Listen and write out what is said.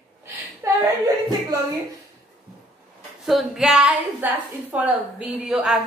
That really take long. Eh? So guys, that's it for the video. I